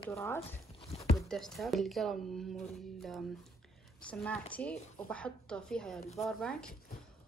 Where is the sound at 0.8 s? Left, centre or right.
Left.